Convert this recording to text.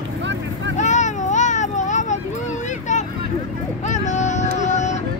Vamos, vamos, vamos, Cruzito. Vamos.